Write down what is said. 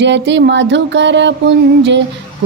మధుకరపుంజే.